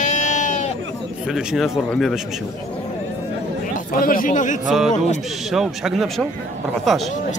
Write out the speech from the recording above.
29400 باش مشاو. هادو مشاو بشحال قلنا مشاو؟ 14.